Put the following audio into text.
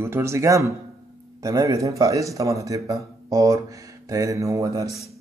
Computers جمع، تمام، يبقى تنفع is؟ طبعا هتبقى are. تهيألي ان هو درس.